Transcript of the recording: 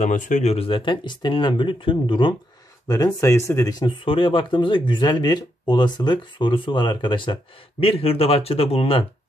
Zaman söylüyoruz zaten. İstenilen bölü tüm durumların sayısı dedik. Şimdi soruya baktığımızda güzel bir olasılık sorusu var arkadaşlar. Bir hırdavatçıda bulunan